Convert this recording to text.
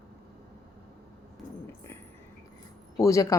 పూజ.